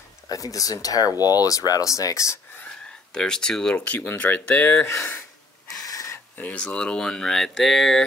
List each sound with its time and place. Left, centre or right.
0.3 s speech: left
2.6 s speech: centre
4.8 s speech: left
5.8 s a sound: left
6.3 s speech: centre